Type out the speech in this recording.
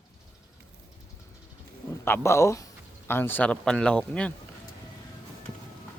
Ang taba oh. Ang sarap panlahok niyan.